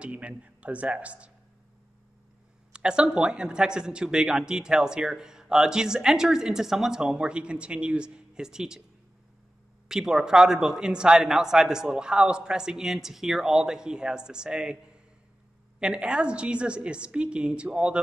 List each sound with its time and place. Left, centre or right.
0.0 s speech: centre
2.7 s speech: centre
9.8 s speech: centre
15.8 s speech: centre